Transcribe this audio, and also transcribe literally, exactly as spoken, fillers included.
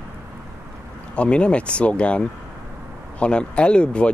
Ami nem egy szlogen, hanem előbb vagy